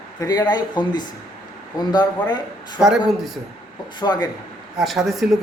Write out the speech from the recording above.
ফেরিঘাট I phone দিছি, phone দেওয়ার পরে কারে ফোন দিছো? সোহাগের। আর সাথে ছিল?